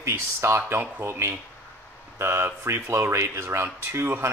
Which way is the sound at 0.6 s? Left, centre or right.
Right.